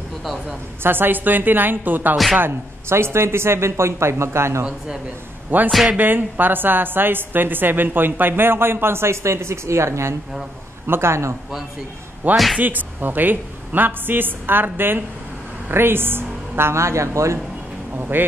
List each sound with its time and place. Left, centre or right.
0.2 s a woman's voice: centre
0.8 s a woman's voice: right
2.9 s speech: right
5.5 s a woman's voice: right
10.9 s speech: right
12.2 s a woman's voice: right
17.9 s a woman's voice: right